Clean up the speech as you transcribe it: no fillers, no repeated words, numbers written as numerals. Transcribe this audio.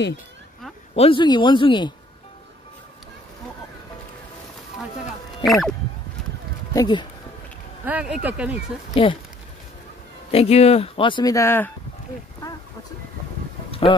원숭이, 원숭이. 예. Thank you. 来，一个给你吃。 예. Thank you. 고맙습니다. 啊，我吃。